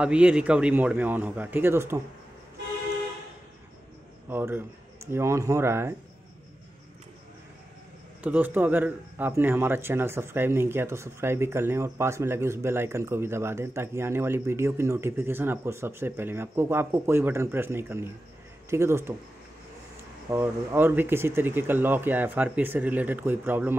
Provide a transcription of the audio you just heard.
अब ये recovery mode में ऑन होगा, ठीक है दोस्तों, और ये ऑन हो रहा है। तो दोस्तों अगर आपने हमारा चैनल सब्सक्राइब नहीं किया तो सब्सक्राइब भी कर लें और पास में लगे उस बेल आइकन को भी दबा दें ताकि आने वाली वीडियो की नोटिफिकेशन आपको सबसे पहले में आपको कोई बटन प्रेस नहीं करनी है, ठीक है दोस्तों। और भी किसी तरीके का लॉक या FRP से रिलेटेड कोई प्रॉब्लम।